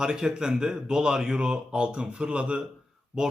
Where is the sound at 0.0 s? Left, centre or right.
Centre.